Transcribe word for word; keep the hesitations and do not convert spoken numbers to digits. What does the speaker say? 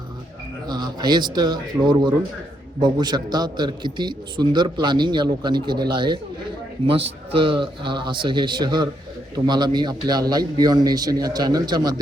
Highest फ्लोअरवरून बघू शकता. तर किती सुंदर प्लॅनिंग या लोकांनी केलेलं आहे. मस्त अ, असं हे शहर तुम्हाला मी आपल्या life beyond nation या चॅनलच्या माध्यमातून.